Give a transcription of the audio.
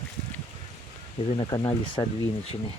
І ви на каналі Сад Вінниччини.